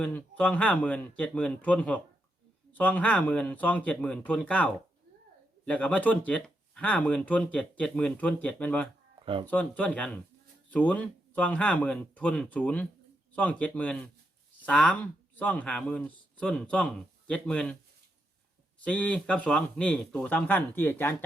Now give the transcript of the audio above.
ซอง 50,000 70,000 ชน 6 ซอง 50,000 ซอง 70,000 ชน 9 แล้วก็มาชน 7 50,000 ชน 7 70,000 ชน 7 แม่นบ่ ครับ ชนกัน 0 ซอง 50,000 ชน 0 ซอง 70,000 3 ซอง 50,000 ชนซอง 70,000 4 กับ 2 นี่ตัวสำคัญที่อาจารย์